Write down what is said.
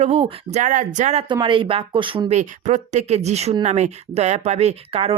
প্রভু, যারা যারা তোমার এই বাক্য শুনবে প্রত্যেকে যিশুর নামে দয়া পাবে, কারণ।